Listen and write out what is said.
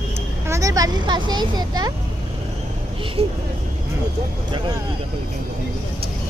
আমাদের বাড়ির পাশেই সেটা। দেখো, দেখো।